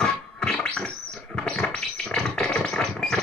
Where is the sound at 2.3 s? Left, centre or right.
Centre.